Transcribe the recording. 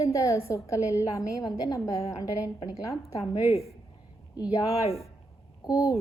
இந்த சொற்கள் எல்லாமே வந்து நம்ம அண்டர்லைன் பண்ணிக்கலாம். தமிழ், யாழ், கூழ்.